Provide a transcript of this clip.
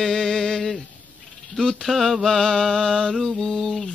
Dutabara.